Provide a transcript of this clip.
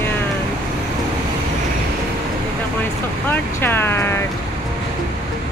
Ayan. Dito ako ngayon sa Orchard.